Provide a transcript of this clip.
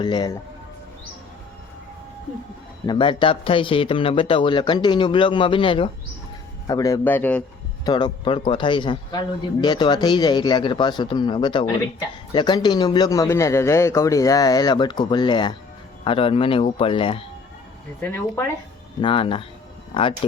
લે ને બહાર તાપ થાય છે એ તમને બતાવું, એટલે કન્ટિન્યુ બ્લોગમાં બનાવજો. આપણે બહાર થોડોક ભડકો થાય છે, દેતવા થઈ જાય એટલે આગળ પાછું તમને બતાવું. એટલે કન્ટિન્યુ બ્લોગમાં બનાવજો. જય કવડી જાય એલા બટકું ભલે હારો મને ઉપર લે. તને ઉપાડે? ના ના, આરતી.